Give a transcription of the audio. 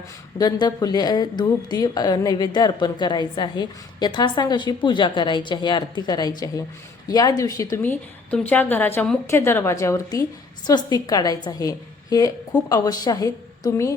गंध, फुले, धूप, दीप, नैवेद्य अर्पण करायचं आहे. यथासांग अशी पूजा करायची आहे, आरती करायची आहे. या दिवशी तुम्ही तुमच्या घराच्या मुख्य दरवाजावरती स्वस्तिक काढायचं आहे. हे खूप अवश्य आहे. तुम्ही.